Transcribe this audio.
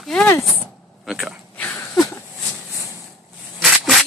Yes. Okay.